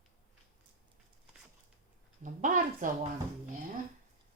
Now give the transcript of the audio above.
No bardzo ładnie.